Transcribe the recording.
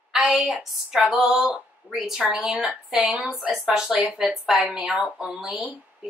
I struggle returning things, especially if it's by mail only.